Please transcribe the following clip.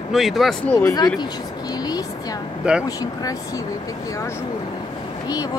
Ну и два слова. Экзотические листья, да. Очень красивые, такие ажурные. И вот.